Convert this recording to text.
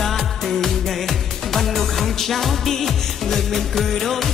Từ ngày và nụ hồng trao đi, người mỉm cười đôi.